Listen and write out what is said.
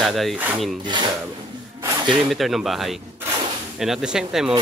I mean, dito sa perimeter ng bahay. And at the same time,